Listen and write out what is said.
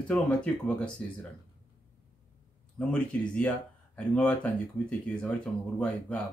Ndetse no mu mategeko bagasezerana. No muri kiliziya harimo abatangiye kubitekereza batyo mu burwayi bwabo.